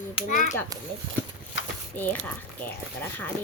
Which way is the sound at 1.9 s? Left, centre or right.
Centre.